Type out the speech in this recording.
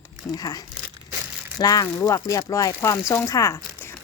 นี่ค่ะ ล้างลวกเรียบร้อยพร้อมส่งค่ะ